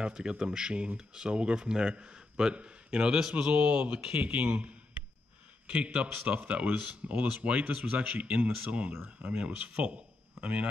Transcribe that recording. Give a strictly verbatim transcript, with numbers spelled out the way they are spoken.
Have to get them machined, so we'll go from there. But you know, this was all the caking, caked up stuff that was all this white. This was actually in the cylinder. I mean, it was full. I mean,